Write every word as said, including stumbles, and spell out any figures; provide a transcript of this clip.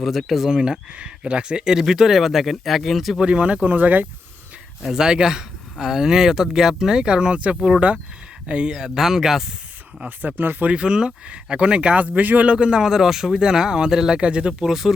প্রজেক্টের জমি না, এটা রাখছে। এর ভিতরে এবার দেখেন এক ইঞ্চি পরিমাণে কোনো জায়গায় জায়গা নেই, অর্থাৎ গ্যাপ নেই, কারণ হচ্ছে পুরোটা এই ধান গাছ আছে আপনার পরিপূর্ণ। এখন এই গাছ বেশি হলেও কিন্তু আমাদের অসুবিধা না, আমাদের এলাকায় যেহেতু প্রচুর।